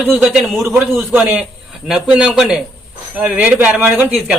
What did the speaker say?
చూసుకొచ్చండి. 3 పూటలు చూసుకొని నప్పింది అనుకోండి, రేటు బేరమాడుకొని తీసుకెళ్ళాలి.